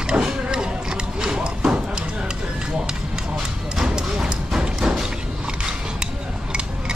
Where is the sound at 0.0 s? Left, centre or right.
Centre.